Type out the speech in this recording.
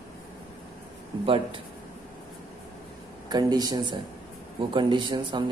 But conditions है, वो conditions हमने।